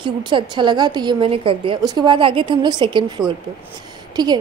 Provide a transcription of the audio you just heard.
Cute सा अच्छा लगा तो ये मैंने कर दिया। उसके बाद आ गए थे हम लोग सेकेंड फ्लोर पे, ठीक है।